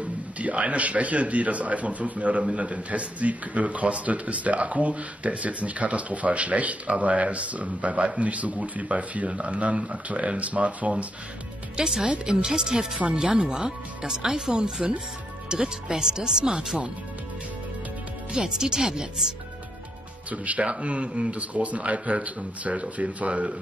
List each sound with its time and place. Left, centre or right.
0.4 s speech: right
11.7 s speech: centre
18.3 s speech: centre
20.2 s speech: right